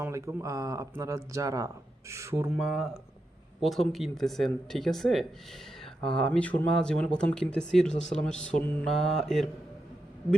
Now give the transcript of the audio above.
আলাইকুম। আপনারা যারা সুরমা প্রথম কিনতেছেন, ঠিক আছে, আমি সুরমা জীবনে প্রথম কিনতেছি রাসূল সাল্লামের সুন্নাহ এর।